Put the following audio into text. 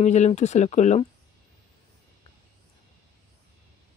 মিজোৰামটো select কৰি ল'ম।